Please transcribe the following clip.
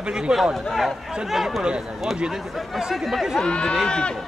Perché quello, senti, perché quello oggi è dentro. Ma sì, ma che sono identico?